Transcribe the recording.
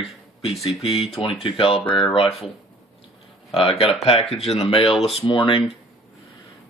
PCP 22 caliber air rifle. I got a package in the mail this morning.